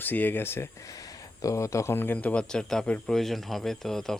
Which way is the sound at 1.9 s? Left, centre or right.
Left.